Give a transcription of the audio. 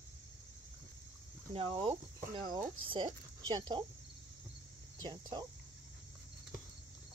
No, no, sit. Gentle. Gentle.